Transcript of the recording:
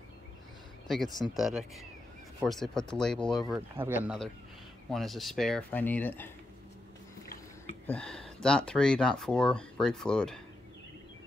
I think it's synthetic. Of course, they put the label over it. I've got another one as a spare if I need it. .3, .4 brake fluid.